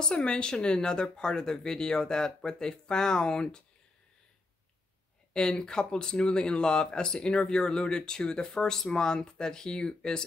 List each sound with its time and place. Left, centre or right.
0.1 s speech: left
5.3 s speech: centre